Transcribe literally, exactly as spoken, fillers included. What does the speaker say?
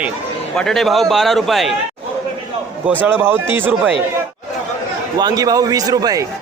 बटाटे भाव बारा रुपये. घोसाळ भाव तीस रुपये. वांगी भाव वीस रुपये.